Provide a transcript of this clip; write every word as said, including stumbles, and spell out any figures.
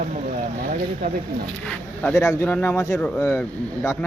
মারা গেছে তাদের কি নাম? তাদের একজনের নাম আছে ডাকনাম।